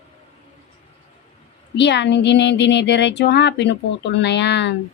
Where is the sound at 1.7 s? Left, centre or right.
Left.